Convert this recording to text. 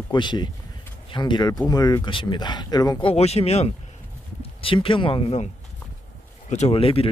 꽃이 향기를 뿜을 것입니다. 여러분 꼭 오시면 진평왕릉 그쪽을 내비를